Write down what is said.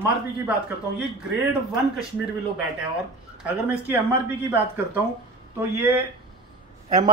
MRP की बात करता हूँ, ये grade 1 Kashmir willow bat है। और अगर मैं इसकी MRP की बात करता हूँ तो ये।